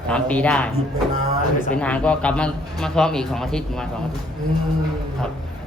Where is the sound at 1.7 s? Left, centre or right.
Centre.